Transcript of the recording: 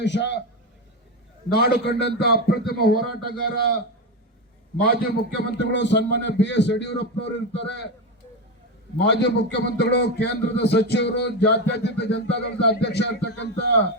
ನಾಡು ಕಂಡಂತ ಅಪ್ರತಿಮ ಹೋರಾಟಗಾರ, ಮಾಜಿ ಮುಖ್ಯಮಂತ್ರಿಗಳು ಸನ್ಮಾನ್ಯ BS ಯಡಿಯೂರಪ್ಪನವರು ಇರ್ತಾರೆ. ಮಾಜಿ ಮುಖ್ಯಮಂತ್ರಿಗಳು, ಕೇಂದ್ರದ ಸಚಿವರು, ಜಾತ್ಯತೀತ ಜನತಾದಳದ ಅಧ್ಯಕ್ಷ ಇರ್ತಕ್ಕಂಥ.